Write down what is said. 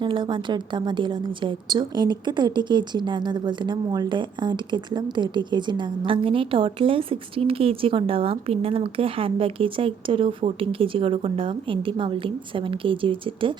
മാത്രം എടുത്താൽ മതിയല്ലോ എന്ന് വിചാരിച്ചു. എനിക്ക് 30 kg ഉണ്ടായിരുന്നു. അതുപോലെ തന്നെ മോളുടെ ടിക്കറ്റിലും 30 kg ഉണ്ടായിരുന്നു. അങ്ങനെ ടോട്ടൽ 16 kg കൊണ്ടുപോകാം. പിന്നെ നമുക്ക് ഹാൻഡ് ബാഗേജ് ആയിട്ടൊരു 14 kg കൂടെ കൊണ്ടുപോകാം. എന്റെയും അവളുടെയും 7 kg വെച്ചിട്ട്.